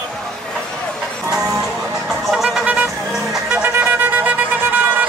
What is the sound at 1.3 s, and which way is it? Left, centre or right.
Vehicle, centre.